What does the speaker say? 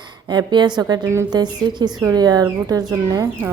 পেঁয়াজও কেটে নিতে এসেছি খিচুড়ি আর বুটের জন্যে।